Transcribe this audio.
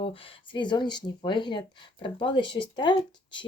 свій зовнішній вигляд, придбали щось те,